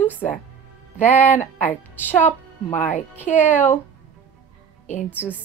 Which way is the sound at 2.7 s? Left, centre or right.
Centre.